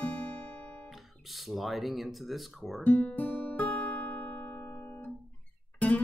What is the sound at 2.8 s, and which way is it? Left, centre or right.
Guitar, left.